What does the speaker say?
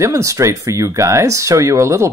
Demonstrate for you guys, show you a little